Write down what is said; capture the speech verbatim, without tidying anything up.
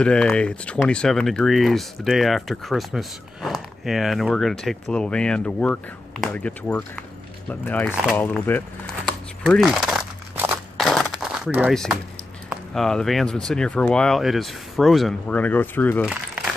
Today it's twenty-seven degrees, the day after Christmas, and we're gonna take the little van to work. We gotta get to work, letting the ice thaw a little bit. It's pretty, pretty icy. Uh, the van's been sitting here for a while. It is frozen. We're gonna go through the